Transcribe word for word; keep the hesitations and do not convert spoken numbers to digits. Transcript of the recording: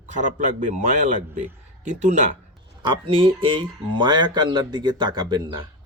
খারাপ লাগবে, মায়া লাগবে। কিন্তু না, আপনি এই মায়া কান্নার দিকে তাকাবেন না।